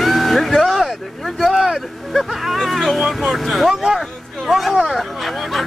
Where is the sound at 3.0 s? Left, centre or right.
Centre.